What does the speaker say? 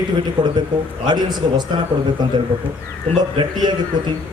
Creativity ಕೊಡಬೇಕು, ಆಡಿಯನ್ಸ್ಗೆ ಹೊಸ್ತನ ಕೊಡಬೇಕು ಅಂತ ಹೇಳ್ಬಿಟ್ಟು ತುಂಬ ಗಟ್ಟಿಯಾಗಿ ಕೂತಿ.